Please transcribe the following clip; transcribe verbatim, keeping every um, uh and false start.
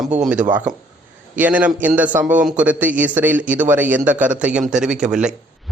சம்பவம் இதுவாகும். எனினும் இந்த சம்பவம் குறித்து இஸ்ரேல் இதுவரை எந்த கருத்தையும் தெரிவிக்கவில்லை.